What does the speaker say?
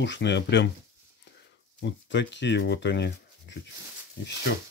А прям вот такие вот они. Чуть. И все.